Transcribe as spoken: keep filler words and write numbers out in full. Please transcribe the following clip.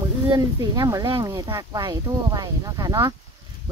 มื้ออื่นสิยามมื้อแลงนี่ให้ทักไว้โทรไว้เนาะค่ะเนาะ